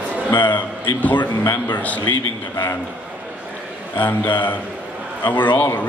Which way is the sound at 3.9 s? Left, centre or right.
Left.